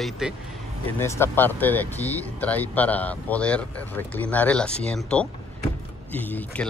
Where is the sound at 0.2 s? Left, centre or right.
Centre.